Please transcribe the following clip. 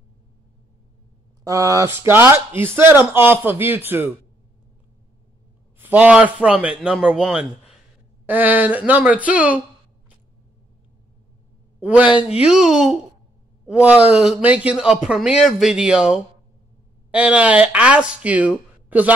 Scott, you said I'm off of YouTube. Far from it, number one. And number two, when you was making a premiere video and I asked you, because